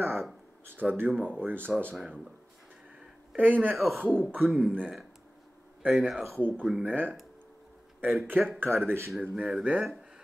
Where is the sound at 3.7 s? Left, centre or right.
Centre.